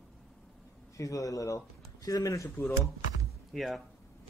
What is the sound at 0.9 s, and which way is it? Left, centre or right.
A man's voice, left.